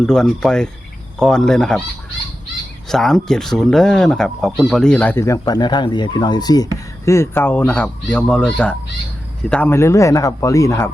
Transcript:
ด่วนๆปล่อยก่อนเลยนะครับ 370เด้อนะครับ ขอบคุณพอลี่หลายที่แบ่งปันแนวทางดีให้พี่น้อง FC คือเก่านะครับ เดี๋ยวมาเลยจะ ติดตามไปเรื่อยๆนะครับพอลี่นะครับ